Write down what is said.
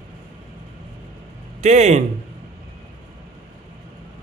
10.